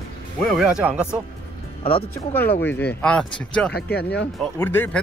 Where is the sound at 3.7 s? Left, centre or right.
Left.